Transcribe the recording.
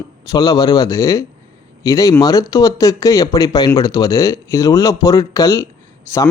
சொல்ல வருவது, இதை மருத்துவத்துக்கு எப்படி பயன்படுத்துவது, இதில் உள்ள பொருட்கள்.